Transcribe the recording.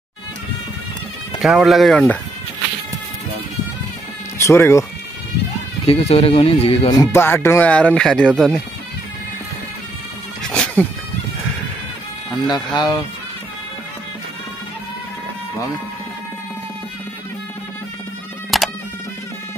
कहाँबाट लाग्यो यो अन्डा? चोरेको? के को चोरेको नि, झिकेको होला। बाटोमा आएर नि खाने हो त नि। अन्डा खाओ। भयो।